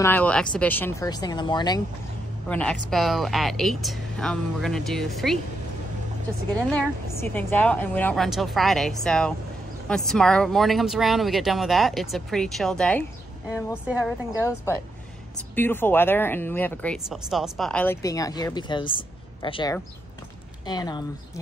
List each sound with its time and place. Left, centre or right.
0.0 s speech: centre
2.4 s speech: centre
6.5 s speech: centre
14.4 s speech: centre